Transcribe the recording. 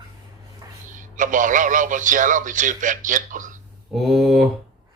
เราบอกเรา เราบ่เชื่อ เราไปซื้อ 87 พุ้น โอ้